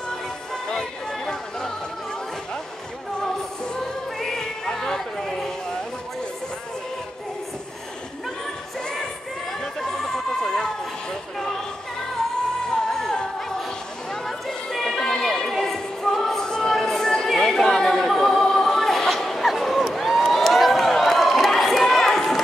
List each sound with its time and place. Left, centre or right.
0.7 s chatter: centre
3.2 s music: left
9.6 s chatter: centre
12.7 s music: centre
14.1 s a sound: centre
15.5 s music: centre
16.4 s music: centre
17.4 s a sound: centre
18.0 s music: centre
20.3 s a sound: centre